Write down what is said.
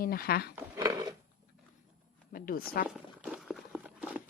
นี่นะคะ มาดูดซับ